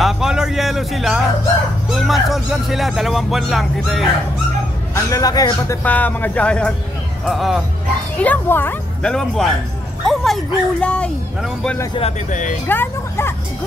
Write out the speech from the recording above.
Color yellow sila. 2 months old lang sila. 2 buwan lang, Tita A. Ang lalaki, pati pa mga giant. Oo. Ilang buwan? 2 buwan. Oh my gulay! 2 buwan lang sila, Tita A. Gaano na,